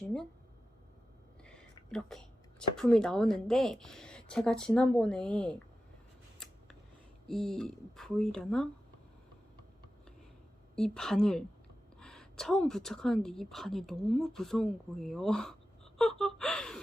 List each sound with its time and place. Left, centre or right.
1.9 s a woman's voice: centre
6.4 s scissors: centre
7.3 s a woman's voice: centre
10.8 s a woman's voice: centre